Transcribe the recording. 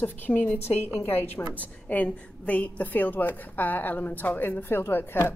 Of community engagement in the fieldwork element of in the fieldwork.